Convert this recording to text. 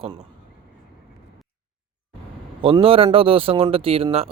ഒന്നോ രണ്ടോ ദിവസം കൊണ്ട് തീരുന്ന.